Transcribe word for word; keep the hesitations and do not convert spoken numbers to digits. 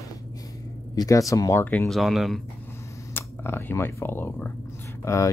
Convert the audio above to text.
He's got some markings on him. Uh, he might fall over. Uh,